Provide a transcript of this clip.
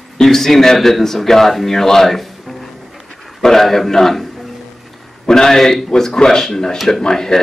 You've seen the evidence of God in your life, but I have none. When I was questioned, I shook my head.